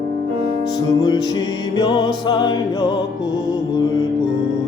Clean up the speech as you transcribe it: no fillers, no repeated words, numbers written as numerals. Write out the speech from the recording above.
숨을 쉬며 살며 꿈을.